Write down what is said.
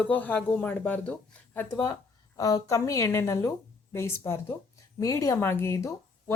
ಹಾಗೂ ಮಾಡಬಾರ್ದು ಅಥವಾ ಕಮ್ಮಿ ಎಣ್ಣೆನಲ್ಲೂ ಬೇಯಿಸಬಾರ್ದು. ಮೀಡಿಯಮ್ ಆಗಿ ಇದು.